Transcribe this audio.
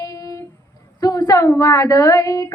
सुसंवाद एक.